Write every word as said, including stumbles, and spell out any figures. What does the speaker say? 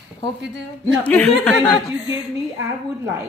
Hope you do. No, anything that you give me, I would like.